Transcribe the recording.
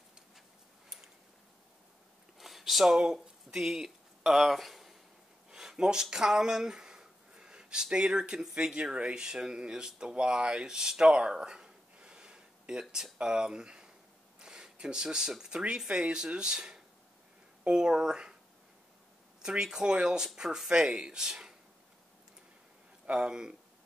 So the most common stator configuration is the Y star. It consists of three phases or three coils per phase.